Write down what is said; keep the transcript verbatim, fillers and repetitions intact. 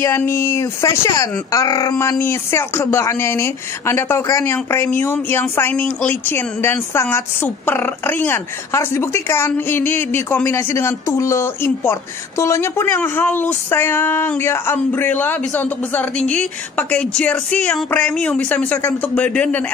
Yani Fashion Armani Silk bahannya ini. Anda tahu kan yang premium, yang shining, licin dan sangat super ringan. Harus dibuktikan ini dikombinasi dengan tulle import. Tulenya pun yang halus sayang, dia umbrella bisa untuk besar tinggi, pakai jersey yang premium bisa menyesuaikan bentuk badan dan